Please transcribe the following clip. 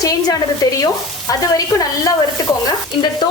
Change ஆனது தெரியும். அது வரைக்கும் நல்லா வறுத்துக்கோங்க. இந்த